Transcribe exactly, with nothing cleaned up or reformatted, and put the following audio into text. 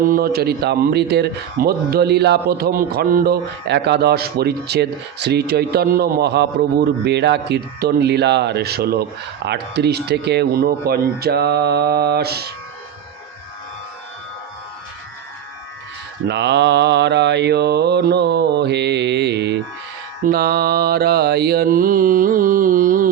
চরিতামৃতের মধ্যলীলা প্রথম খণ্ড একাদশ পরিচ্ছেদ শ্রী চৈতন্য মহাপ্রভুর বেড়া কীর্তন লীলার শ্লোক আটত্রিশ থেকে ঊনপঞ্চাশ। নারায়ণ হে নারায়ণ।